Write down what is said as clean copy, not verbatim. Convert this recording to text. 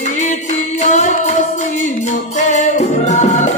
পশ্চিমতে ওলালে।